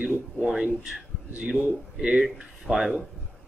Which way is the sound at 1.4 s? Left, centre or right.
Right.